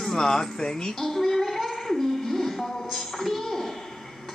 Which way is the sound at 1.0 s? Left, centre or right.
Centre.